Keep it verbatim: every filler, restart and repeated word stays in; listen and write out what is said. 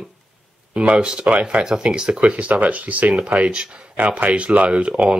Most, oh, in fact, I think it's the quickest I've actually seen the page, our page load on.